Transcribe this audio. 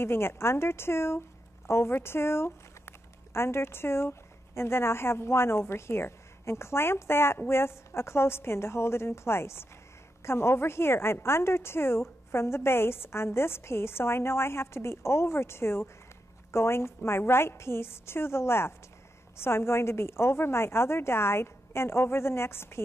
Leaving it under 2, over 2, under 2, and then I'll have 1 over here. And clamp that with a clothespin to hold it in place. Come over here. I'm under 2 from the base on this piece, so I know I have to be over 2 going my right piece to the left. So I'm going to be over my other dyed and over the next piece.